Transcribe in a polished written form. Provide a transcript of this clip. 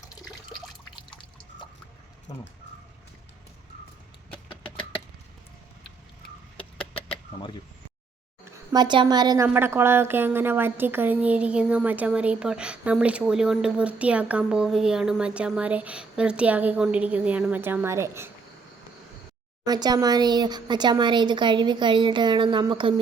മച്ചാന്മാരെ, നമ്മുടെ കുളമൊക്കെ അങ്ങനെ വറ്റിക്കഴിഞ്ഞിരിക്കുന്നു മച്ചാന്മാരെ. ഇപ്പോൾ നമ്മൾ ചൂല് കൊണ്ട് വൃത്തിയാക്കാൻ പോവുകയാണ് മച്ചാന്മാരെ. വൃത്തിയാക്കിക്കൊണ്ടിരിക്കുകയാണ് മച്ചാന്മാരെ. മച്ചാന്മാരെ, ഇത് കഴുകി കഴിഞ്ഞിട്ട് വേണം നമുക്ക്.